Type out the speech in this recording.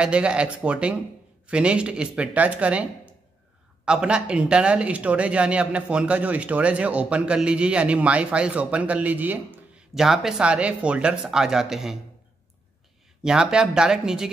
देगा exporting finished, इस पर टच करें। अपना इंटरनल स्टोरेज यानी अपने फ़ोन का जो स्टोरेज है ओपन कर लीजिए, यानी माई फाइल्स ओपन कर लीजिए, जहाँ पे सारे फोल्डर्स आ जाते हैं। यहाँ पे आप डायरेक्ट नीचे की